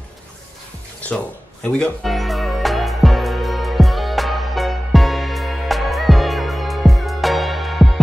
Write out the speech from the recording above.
So here we go.